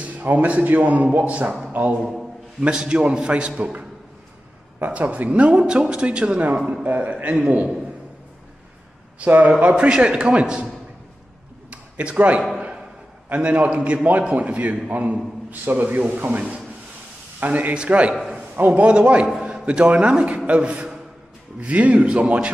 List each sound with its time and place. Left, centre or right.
0.2 s a man's voice: right
2.6 s a man's voice: centre
4.8 s a man's voice: right
9.2 s a man's voice: right
11.7 s a sound: right
13.3 s a man's voice: right
17.5 s a man's voice: right